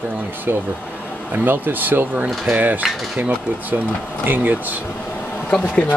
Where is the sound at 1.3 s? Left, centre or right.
Right.